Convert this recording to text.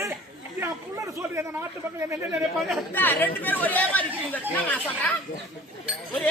என் புள்ளன்னு சொல்றேன், அந்த நாட்டு மக்கள் என்ன நினைப்பாங்க? ரெண்டு பேரும் ஒரே மாதிரி இருக்கிறீங்க. என்ன நான் சொல்றேன்? ஒரே.